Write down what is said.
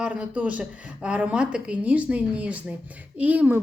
Гарно теж аромат такий ніжний-ніжний. І ми